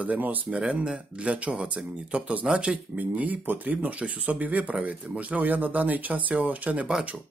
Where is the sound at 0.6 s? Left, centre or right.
Right.